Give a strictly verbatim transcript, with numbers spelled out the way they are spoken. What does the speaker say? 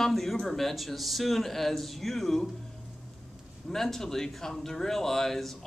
The Ubermensch as soon as you mentally come to realize.